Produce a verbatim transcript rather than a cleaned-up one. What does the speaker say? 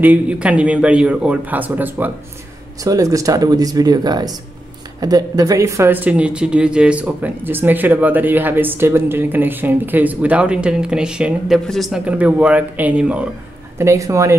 You can remember your old password as well. So let's get started with this video, guys. At the, the very first you need to do is just open. Just make sure about that you have a stable internet connection, because without internet connection the process is not gonna be work anymore. The next one, you